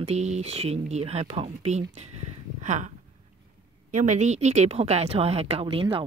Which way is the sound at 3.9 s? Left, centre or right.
Right.